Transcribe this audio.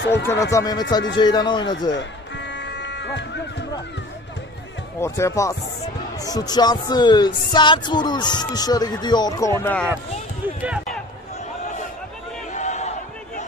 Sol kanata Mehmet Ali Ceylan'a oynadı. Ortaya pas. Şut şansı. Sert vuruş. Dışarı gidiyor, korner.